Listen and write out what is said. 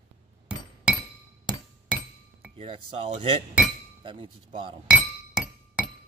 Hear that solid hit? That means it's bottom.